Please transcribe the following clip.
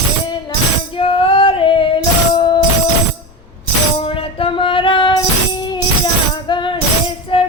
લાગ્યો રે લોલ. કોણ તમારા વીરા ગણેશ?